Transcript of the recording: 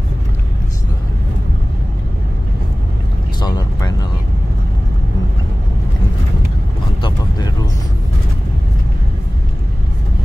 It's the solar panel on top of the roof.